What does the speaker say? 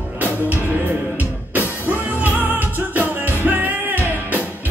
I don't care. Who you want to don't explain.